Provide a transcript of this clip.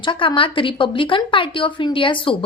कामात Republican party of India सोबत.